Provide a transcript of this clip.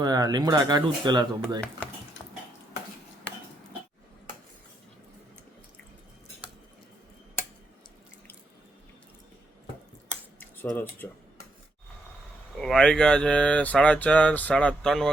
આ લીમડા કાઢું જ પેલા તો બધાય. સરસ છે. વાગ્યા છે 4:30, 3:30.